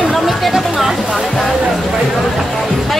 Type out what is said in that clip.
ម្ដុំនេះទៀតទេបង។